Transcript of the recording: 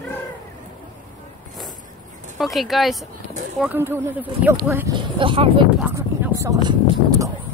Okay guys, welcome to another video. We're at Hardwick Park right now, so let's go.